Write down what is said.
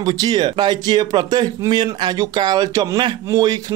ពុជា ដែលជាប្រទេសមានអាយុកាលចំណាស់មួយ។